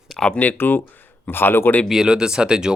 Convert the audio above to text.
আপনি একটু ভালো করে বিএলওদের সাথে।